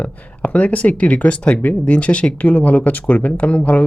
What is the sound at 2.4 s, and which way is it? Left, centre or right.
Speech, left.